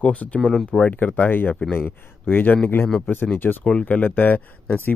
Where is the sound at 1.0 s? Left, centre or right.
Left.